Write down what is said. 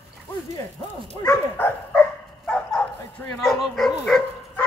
Where's he at? Huh? Where's he at? They treeing all over the woods.